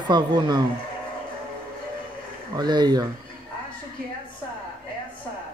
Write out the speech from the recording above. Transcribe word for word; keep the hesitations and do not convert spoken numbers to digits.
Favor, não. Olha aí, ó. Acho que essa, essa.